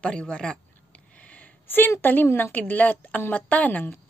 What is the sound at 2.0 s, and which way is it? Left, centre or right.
A woman's voice, left.